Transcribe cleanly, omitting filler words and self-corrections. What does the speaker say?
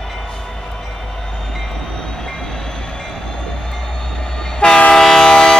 (no speech)